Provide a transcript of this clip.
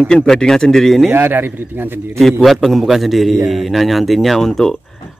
Mungkin breedingan sendiri ini Ya, dari breedingan sendiri. Dibuat penggemukan sendiri. Nah, nantinya untuk